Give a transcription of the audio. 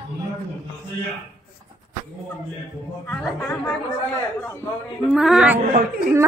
Mai.